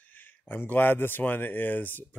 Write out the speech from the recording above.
I'm glad this one is